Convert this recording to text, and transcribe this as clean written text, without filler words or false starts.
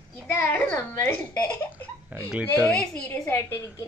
ഇതാണ് നമ്മളുടെ glittering. Serious ആയിട്ടിരിക്കുന്ന.